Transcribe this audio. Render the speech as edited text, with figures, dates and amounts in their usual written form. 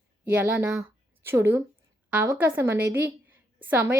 ఎలానా? చూడు, అవకాశం అనేది సమయం.